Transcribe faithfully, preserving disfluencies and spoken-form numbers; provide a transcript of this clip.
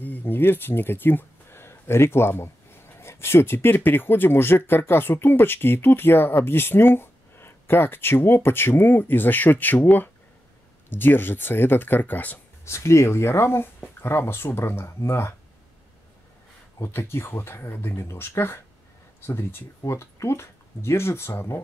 И не верьте никаким рекламам. Все, теперь переходим уже к каркасу тумбочки. И тут я объясню, как, чего, почему и за счет чего держится этот каркас. Склеил я раму. Рама собрана на вот таких вот доминошках. Смотрите, вот тут держится оно.